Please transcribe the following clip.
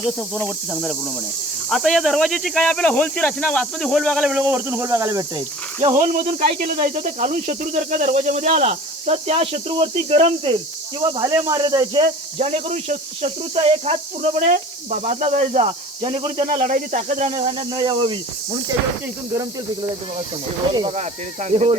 पूर्ण वरती सांगणार आहे पूर्णपणे. आता या दरवाजाची काय आपल्याला होलची रचना, आतमध्ये होल बघायला भेटतो, वरतून होल बघायला भेटतंय. या होलमधून काय केलं जायचं, तर खालून शत्रू जर का दरवाजामध्ये आला तर त्या शत्रूवरती गरम तेल किंवा भाले मारले जायचे, जेणेकरून शत्रूचा एक हात पूर्णपणे बांधला जायचा, जेणेकरून त्यांना लढाईची ताकद राहण्यात न यावी म्हणून त्याच्यावरती इथून गरम तेल फेकलं जायचं. बघा समोर. बघा, ते. हे होल.